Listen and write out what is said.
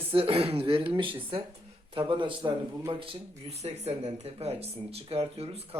Verilmiş ise taban açılarını bulmak için 180'den tepe açısını çıkartıyoruz.